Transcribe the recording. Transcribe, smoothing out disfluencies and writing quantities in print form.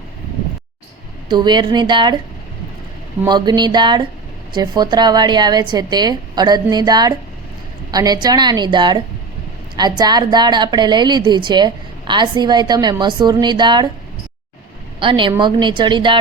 તુવેરની દાળ, મગની દાળ જે ફોતરાવાળી આવે છે તે, અડદની દાળ અને ચણાની દાળ. આ ચાર દાળ આપણે લઈ લીધી છે. આ સિવાય તમે મસૂરની દાળ અને મગની ચડી દાળ.